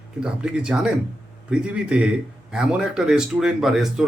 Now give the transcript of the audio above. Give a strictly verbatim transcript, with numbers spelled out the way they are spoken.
কিন্তু আপনি কি জানেন, পৃথিবীতে এমন একটা রেস্টুরেন্ট বা রেস্তোরাঁ?